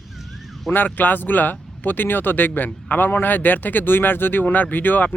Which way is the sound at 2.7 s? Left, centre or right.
Left.